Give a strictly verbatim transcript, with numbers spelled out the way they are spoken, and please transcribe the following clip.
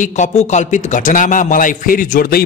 कपोकल्पित घटनामा मलाई फेरि जोड्दै।